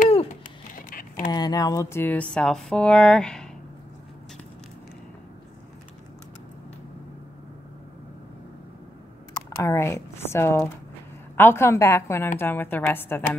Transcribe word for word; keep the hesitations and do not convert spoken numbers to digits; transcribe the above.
And now we'll do cell four. All right, so I'll come back when I'm done with the rest of them.